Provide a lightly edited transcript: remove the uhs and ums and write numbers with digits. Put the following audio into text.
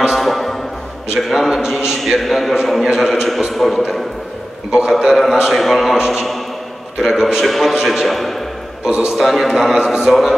Państwo, żegnamy dziś wiernego żołnierza Rzeczypospolitej, bohatera naszej wolności, którego przykład życia pozostanie dla nas wzorem.